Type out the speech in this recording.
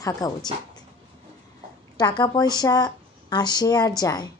থাকা উচিত। টাকা পয়সা আসে আর যায়।